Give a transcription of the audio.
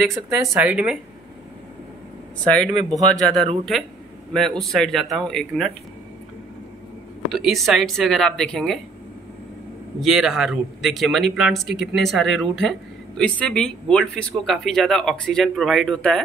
देख सकते हैं साइड में बहुत ज़्यादा रूट है। मैं उस साइड जाता हूँ, एक मिनट। तो इस साइड से अगर आप देखेंगे, ये रहा रूट। देखिए मनी प्लांट्स के कितने सारे रूट हैं। तो इससे भी गोल्ड फिश को काफ़ी ज़्यादा ऑक्सीजन प्रोवाइड होता है।